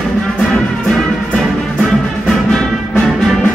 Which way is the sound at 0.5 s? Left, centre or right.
Centre.